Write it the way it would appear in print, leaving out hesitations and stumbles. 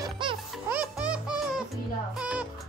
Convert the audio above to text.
すぎだ。